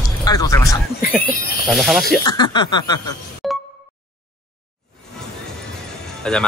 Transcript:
ありがとうございました。何の話や。おはようござい。